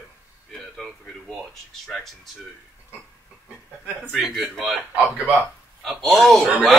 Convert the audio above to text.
Yeah, don't forget to watch Extraction 2. Pretty good, right? Abgaba. Oh, wow.